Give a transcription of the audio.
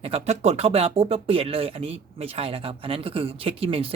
นะครับ ถ้ากดเข้าไปมาปุ๊บแล้วเปลี่ยนเลย อันนี้ไม่ใช่แล้วครับ อันนั้นก็คือเช็คที่ main.